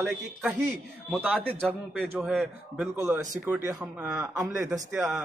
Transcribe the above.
कि कई मुतअद्दिद जगहों पे जो है बिल्कुल सिक्योरिटी हम अमले दस्ते।